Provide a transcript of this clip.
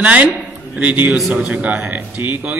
9 reduce हो चुका है, ठीक हो।